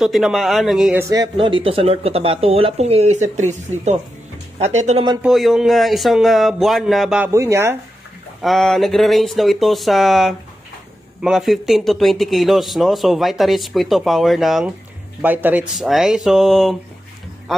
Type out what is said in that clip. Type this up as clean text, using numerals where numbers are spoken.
Tinamaan ng ASF, no, dito sa North Cotabato. Wala pong ASF traces dito. At ito naman po yung isang buwan na baboy niya. Nagre-range daw ito sa mga 15 to 20 kilos, no. So Vitarich po ito, power ng Vitarich. Ay, so